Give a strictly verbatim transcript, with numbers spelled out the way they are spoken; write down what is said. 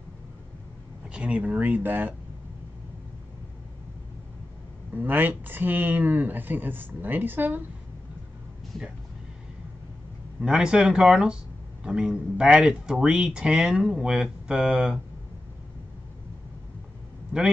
I can't even read that. nineteen, I think it's ninety-seven? Yeah. ninety-seven Cardinals. I mean, batted three ten with, uh, don't